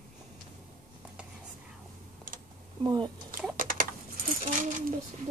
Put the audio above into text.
What? It's all of them.